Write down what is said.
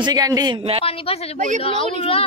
सी candy? मैं पानी भाषा च बोलो।